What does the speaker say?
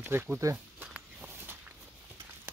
Trecute.